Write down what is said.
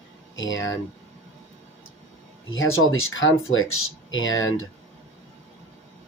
And he has all these conflicts, and